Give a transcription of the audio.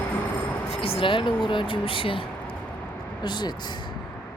W Izraelu urodził się Żyd.